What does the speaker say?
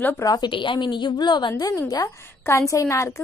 Profit, ஐ மீன் இவ்வளோ வந்து நீங்கள் கன்சைனாருக்கு.